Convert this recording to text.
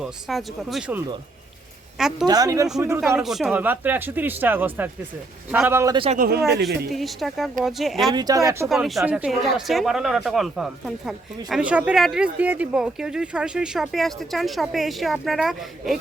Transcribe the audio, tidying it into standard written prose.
গজ। 5 গজ। খুবই সুন্দর। যারা এত সুন্দর সুন্দর নেবেন খুবই দ্রুত অর্ডার করতে কালেকশন। হবে। মাত্র 130 টাকা গজ থাকতেছে, সারা বাংলাদেশে একদম হোম ডেলিভারি। 130 টাকা গজে এত ডেলিভারি চার্জ এত কালেকশন পেয়ে 150, 150 টাকা যাচ্ছেন। পাঠালে অর্ডারটা কনফার্ম। কনফার্ম। আমি শপের অ্যাড্রেস দিয়ে দিব, কেউ যদি সরাসরি শপে আসতে চান, শপে এসে আপনারা এই।